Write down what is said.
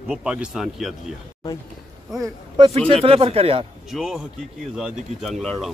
वो पाकिस्तान की अदलिया। पीछे फ्लिपर कर यार। जो हकीकी आज़ादी की जंग लड़ रहा हूँ।